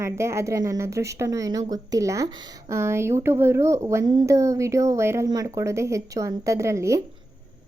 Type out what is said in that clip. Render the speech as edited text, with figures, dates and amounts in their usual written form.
ಮಾಡಿದೆ. ಆದರೆ ನನ್ನ ಅದೃಷ್ಟನೋ ಏನೋ ಗೊತ್ತಿಲ್ಲ, ಯೂಟ್ಯೂಬರು ಒಂದು ವಿಡಿಯೋ ವೈರಲ್ ಮಾಡಿಕೊಡೋದೇ ಹೆಚ್ಚು ಅಂಥದ್ರಲ್ಲಿ.